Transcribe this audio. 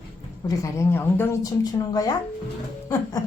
우리 가령이 엉덩이 춤추는 거야?